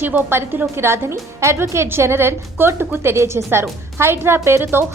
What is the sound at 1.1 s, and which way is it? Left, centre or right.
A woman's voice, right.